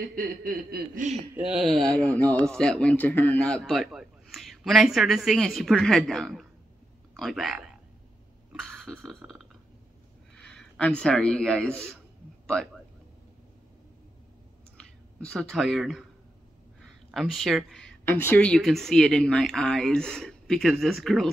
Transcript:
I don't know if that went to her or not, but when I started singing, she put her head down. Like that. I'm sorry, you guys, but I'm so tired. I'm sure you can see it in my eyes because this girl